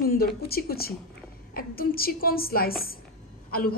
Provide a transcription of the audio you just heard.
সুন্দর কুচি কুচি একদম চিকন স্লাইস আলু।